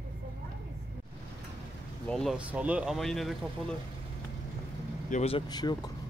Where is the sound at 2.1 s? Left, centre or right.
Centre.